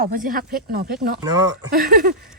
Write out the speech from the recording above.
เพิ่นสิฮักเพกหน่อเพกเนาะ เนาะ